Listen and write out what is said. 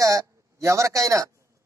ఎవరికైనా.